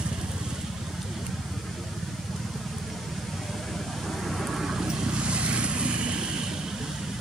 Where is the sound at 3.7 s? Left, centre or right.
Centre.